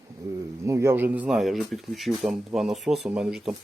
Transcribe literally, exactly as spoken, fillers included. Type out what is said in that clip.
Е, Ну, я вже не знаю, я вже підключив там два насоси, у мене вже там.